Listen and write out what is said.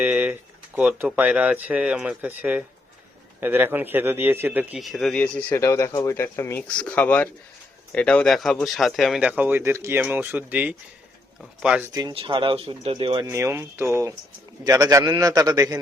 কত পায়রা আছে আমার কাছে, এদের এখন খেতে দিয়েছি, এদের কি খেতে দিয়েছি সেটাও দেখাবো। এটা একটা মিক্স খাবার, এটাও দেখাবো। সাথে আমি দেখাবো এদের কি আমি ওষুধ দিই, 5 দিন ছাড়া ওষুধটা দেওয়ার নিয়ম। তো যারা জানেন না তারা দেখে।